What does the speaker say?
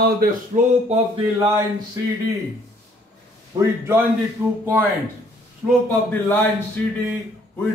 Now the slope of the line CD, we join the 2 points. Slope of the line CD, we